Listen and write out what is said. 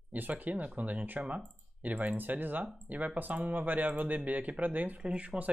Isso aqui, né, quando a gente chamar, ele vai inicializar e vai passar uma variável db aqui para dentro que a gente consegue.